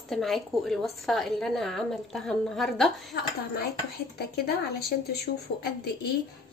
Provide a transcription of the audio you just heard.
معاكم الوصفة اللي أنا عملتها النهاردة. هقطع معاكم حتة كده علشان تشوفوا قد إيه.